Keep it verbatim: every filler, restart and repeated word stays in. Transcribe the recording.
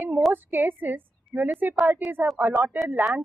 In most cases, municipalities have allotted land.